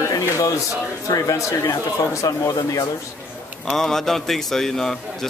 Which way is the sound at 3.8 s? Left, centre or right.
Centre.